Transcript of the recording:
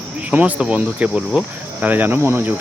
সমস্ত বন্ধুকে বলবো তারা যেন মনোযোগ।